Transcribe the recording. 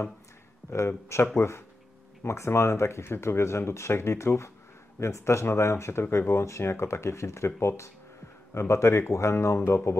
Przepływ maksymalny takich filtrów jest rzędu 3 litrów, więc też nadają się tylko i wyłącznie jako takie filtry pod baterię kuchenną do